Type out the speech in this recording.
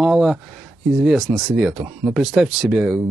Мало известно свету. Но представьте себе,